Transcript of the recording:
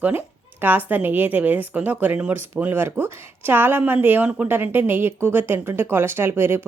కాస్త నెయ్యి అయితే వేసేసుకుందాం, ఒక 2-3 స్పూన్ల వరకు. చాలామంది ఏమనుకుంటారంటే నెయ్యి ఎక్కువగా తింటుంటే కొలెస్ట్రాల్ పెరిగిపోతుంది.